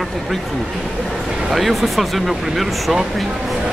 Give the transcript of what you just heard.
Comprei tudo. Aí eu fui fazer meu primeiro shopping.